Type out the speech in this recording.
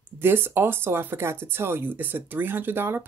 This also, I forgot to tell you, it's a $300